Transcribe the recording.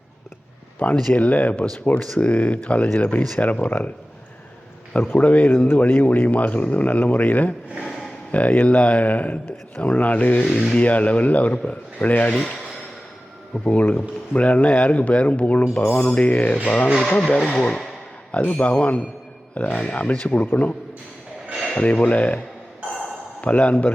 பாண்டிச்சேரியில் இப்போ ஸ்போர்ட்ஸு காலேஜில் போய் சேர போகிறாரு. அவர் கூடவே இருந்து வழியும் ஒளியுமாக இருந்து நல்ல முறையில் எல்லா தமிழ்நாடு, இந்தியா லெவலில் அவர் விளையாடி புகழுக்கு விளையாடினா யாருக்கு பேரும் புகழும்? பகவானுக்கு தான் பேரும் புகழும். அது பகவான் அதை அமைச்சு கொடுக்கணும். அதே போல் பல அன்பர்கள்.